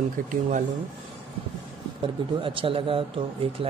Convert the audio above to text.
उनके टीम वालों ने। अगर वीडियो अच्छा लगा तो एक लाइक।